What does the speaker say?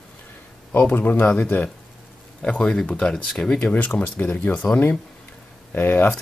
Όπως μπορείτε να δείτε, έχω ήδη μπουτάρει τη συσκευή και βρίσκομαι στην κεντρική οθόνη. Αυτή